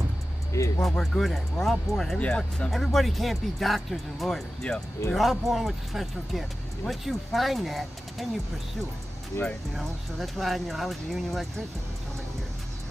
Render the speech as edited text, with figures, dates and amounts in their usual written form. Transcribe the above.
Yeah. What we're good at. We're all born. Everybody can't be doctors and lawyers. Yeah. We're all born with a special gift. Once you find that, then you pursue it. Yeah. Right. You know, so that's why, you know, I was a union electrician for so many years.